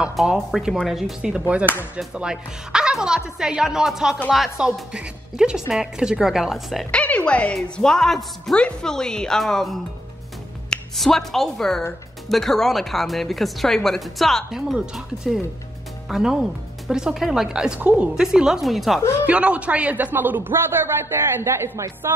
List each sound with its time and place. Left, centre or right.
0.1 s speech: centre
2.1 s a woman's voice: centre
6.9 s a woman's voice: centre; by 18.1 s right
18.1 s a woman's voice: centre
19.2 s a man's voice: centre; by 22.1 s right